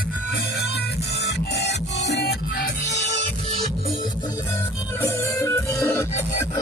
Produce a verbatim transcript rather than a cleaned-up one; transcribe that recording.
(no speech)